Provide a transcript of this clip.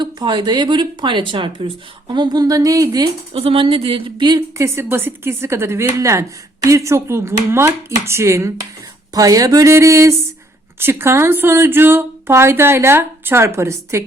Paydaya bölüp payla çarpıyoruz. Ama bunda neydi? O zaman nedir? Bir basit kesir kadar verilen bir çokluğu bulmak için paya böleriz. Çıkan sonucu paydayla çarparız. Tek.